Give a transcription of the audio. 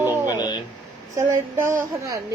ลงไปเลย Slender ขนาด